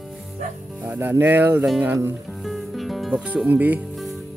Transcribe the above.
Pak Daniel dengan Boksu Embi.